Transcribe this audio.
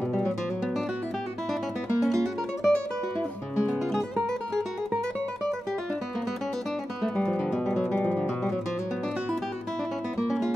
(no speech)